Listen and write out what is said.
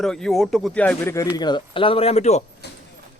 ഈ വോട്ട് കുത്തിയാ ഇവർ കയറിയിരിക്കുന്നത്. അല്ലാതെ പറയാൻ പറ്റുമോ?